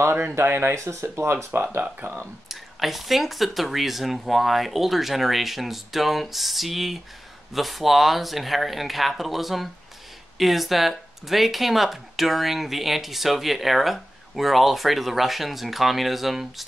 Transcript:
moderndionysus@blogspot.com. I think that the reason why older generations don't see the flaws inherent in capitalism is that they came up during the anti-Soviet era. We were all afraid of the Russians and communism,